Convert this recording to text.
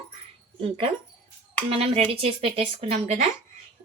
ఇంకా మనం రెడీ చేసి పెట్టేసుకున్నాం కదా.